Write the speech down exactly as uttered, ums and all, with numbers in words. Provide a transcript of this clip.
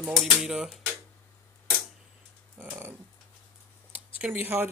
Multimeter. Um, it's going to be hard.